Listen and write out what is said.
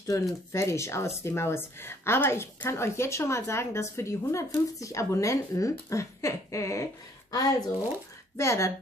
Dann fertig, aus die Maus. Aber ich kann euch jetzt schon mal sagen, dass für die 150 Abonnenten, also wer das